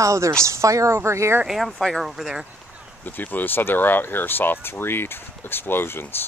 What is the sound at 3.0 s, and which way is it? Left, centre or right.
Speech, left.